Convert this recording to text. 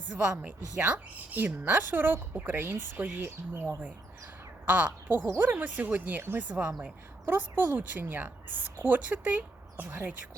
З вами я і наш урок української мови. А поговоримо сьогодні ми з вами про сполучення "скочити в гречку".